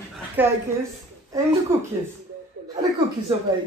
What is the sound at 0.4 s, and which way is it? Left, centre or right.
Speech, centre.